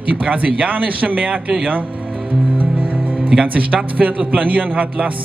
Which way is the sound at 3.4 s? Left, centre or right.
Right.